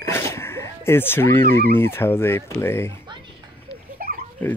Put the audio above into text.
It's really neat how they play.